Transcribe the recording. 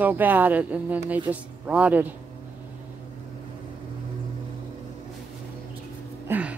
So bad, and then they just rotted.